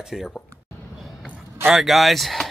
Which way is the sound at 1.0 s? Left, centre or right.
Centre.